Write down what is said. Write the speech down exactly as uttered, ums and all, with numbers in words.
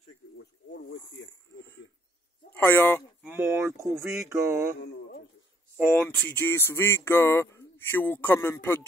Check it was all wet here, wet here. Hiya, Michael Vega. No, no, Auntie Jess Vega. She will come and put.